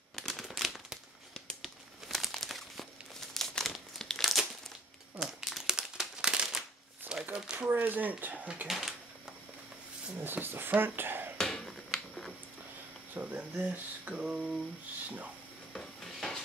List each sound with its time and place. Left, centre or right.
0.1 s crumpling: centre
7.1 s crumpling: right
7.5 s a sound: centre
7.8 s speech: right
8.6 s speech: centre
10.1 s speech: right
11.3 s finger snapping: centre
13.1 s speech: right
15.7 s stir: centre